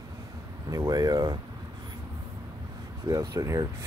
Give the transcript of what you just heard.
Anyway, yeah, I'm sitting here.